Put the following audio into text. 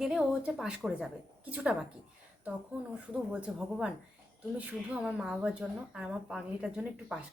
গেলে ও হচ্ছে পাশ করে যাবে, কিছুটা বাকি। তখন ও শুধু বলছে, ভগবান তুমি শুধু আমার মা বাবার জন্য আর আমার পাগলিটার জন্য একটু পাশ।